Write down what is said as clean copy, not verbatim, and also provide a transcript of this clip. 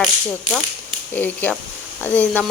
അടച്ച് വെക്കുക, വേവിക്കുക. അത് നമ്മൾ.